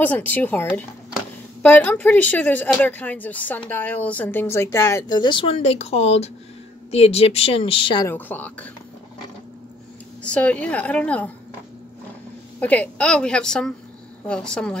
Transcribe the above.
Wasn't too hard. But I'm pretty sure there's other kinds of sundials and things like that. Though this one they called the Egyptian shadow clock. So, yeah, I don't know. Okay, oh, we have some, well, some light.